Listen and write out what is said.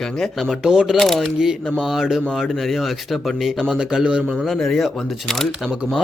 நம்ம டோட்டலாக வாங்கி நம்ம ஆடு மாடு நிறைய எக்ஸ்ட்ரா பண்ணி நம்ம அந்த கல் வருமானம்லாம் நிறைய வந்துச்சுனால் நமக்கு.